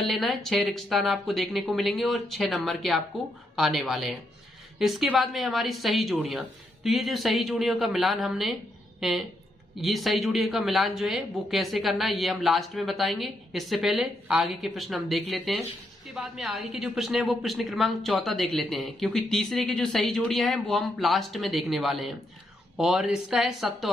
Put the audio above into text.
लेना है। 6 रिक्त स्थान आपको देखने को मिलेंगे और 6 नंबर के आपको आने वाले हैं। इसके बाद में हमारी सही जोड़ियां, तो ये जो सही जोड़ियों का मिलान हमने, ये सही जोड़ियों का मिलान जो है वो कैसे करना है ये हम लास्ट में बताएंगे। इससे पहले आगे के प्रश्न हम देख लेते हैं। इसके बाद में आगे के जो प्रश्न है वो प्रश्न क्रमांक चौथा देख लेते हैं, क्योंकि तीसरे के जो सही जोड़ियां हैं वो हम लास्ट में देखने वाले हैं। और इसका है सत्य।